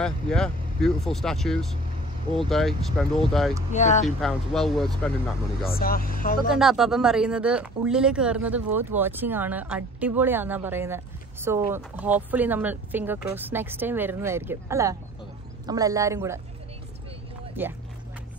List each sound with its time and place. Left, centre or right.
0.0 s speech: centre
3.7 s speech: left
4.2 s speech: centre
5.7 s speech: left
6.5 s speech: centre
17.6 s speech: centre